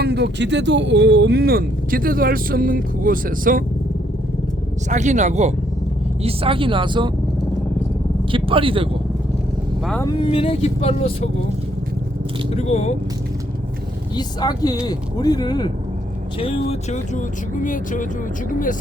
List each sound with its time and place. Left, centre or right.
0.0 s speech: right
4.9 s speech: right
8.3 s speech: right
9.8 s speech: centre
10.1 s speech: left
12.5 s speech: left
14.2 s speech: centre; by 18.0 s left